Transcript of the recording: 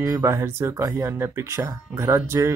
बाहेरचं काही आणण्यापेक्षा घरात जे.